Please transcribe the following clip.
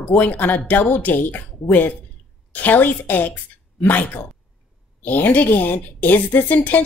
Going on a double date with Kelly's ex, Michael. And again, is this intentional?